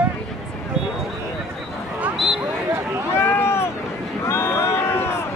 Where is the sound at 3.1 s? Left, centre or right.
Left.